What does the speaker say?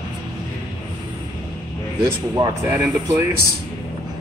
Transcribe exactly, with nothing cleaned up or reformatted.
This will lock that into place.